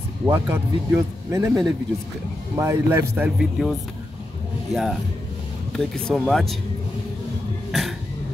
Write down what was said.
workout videos, many, many videos, my lifestyle videos. Yeah, thank you so much.